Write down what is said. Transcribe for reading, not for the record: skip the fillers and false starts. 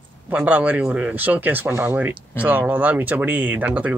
பண்ணுற மாதிரி ஒரு ஷோ கேஸ் பண்ணுற மாதிரி. ஸோ அவ்வளோதான், மிச்சப்படி தண்டத்துக்கு.